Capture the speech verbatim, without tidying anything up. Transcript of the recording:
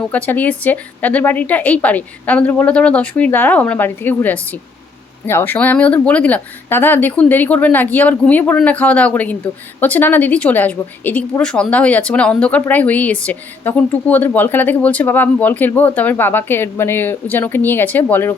নৌকা চালিয়ে এসছে, তাদের বাড়িটা এই পারে। তা আমাদের বললো তোমরা দশ মিনিট দাঁড়াও, আমরা বাড়ি থেকে ঘুরে আসছি। যাওয়ার সময় আমি ওদের বলে দিলাম, দাদা দেখুন দেরি করবেন না, গিয়ে আবার ঘুমিয়ে পড়বেন না খাওয়া দাওয়া করে কিন্তু। বলছে না না দিদি চলে আসবো। এদিকে পুরো সন্ধ্যা হয়ে যাচ্ছে, মানে অন্ধকার প্রায় হয়েই এসছে। তখন টুকু ওদের বল খেলা দেখে বলছে বাবা আমি বল খেলবো। তারপর বাবাকে মানে উজান ওকে নিয়ে গেছে বলের।